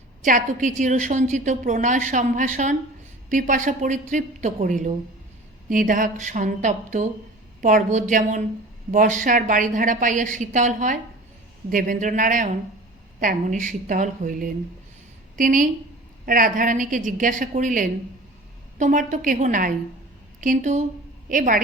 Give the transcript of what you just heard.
চাতকী চিরসঞ্চিত প্রণয় সম্ভাষণ পিপাসা পরিতৃপ্ত করিল। নিদাঘ সন্তপ্ত পর্বত যেমন বর্ষার বারিধারা পাইয়া শীতল হয়, দেবেন্দ্রনারায়ণ তেমনই শীতল হইলেন। তিনি রাধারানীকে জিজ্ঞাসা করিলেন, তোমার তো কেহ নাই, কিন্তু এ বাড়ি।